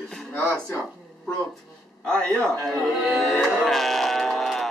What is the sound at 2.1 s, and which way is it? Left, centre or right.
Speech, centre.